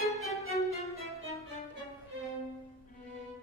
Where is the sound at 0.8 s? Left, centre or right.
Centre.